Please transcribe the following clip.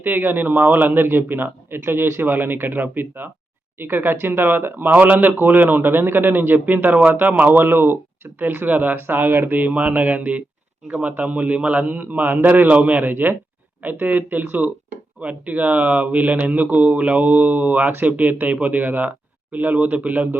అయితే ఇక నేను మా వాళ్ళందరికీ చెప్పిన, ఎట్లా చేసి వాళ్ళని ఇక్కడ రప్పిస్తా. ఇక్కడికి వచ్చిన తర్వాత మా వాళ్ళందరూ కూల్గానే ఉంటారు. ఎందుకంటే నేను చెప్పిన తర్వాత మా వాళ్ళు తెలుసు కదా, సాగర్ది, మా అన్నగాంది, ఇంకా మా తమ్ముళ్ళది, మళ్ళీ మా అందరిది లవ్ మ్యారేజే. అయితే తెలుసు వట్టిగా వీళ్ళని ఎందుకు లవ్ యాక్సెప్ట్ చేస్తే అయిపోద్ది కదా, పిల్లలు పోతే పిల్లలు.